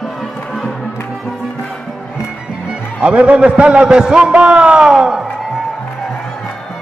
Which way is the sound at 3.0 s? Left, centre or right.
Right.